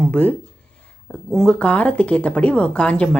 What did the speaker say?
உங்கள் காரத்துக்கு ஏற்றபடி காஞ்ச.